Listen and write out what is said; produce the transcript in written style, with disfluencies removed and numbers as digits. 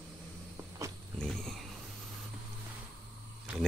Nih. Ini.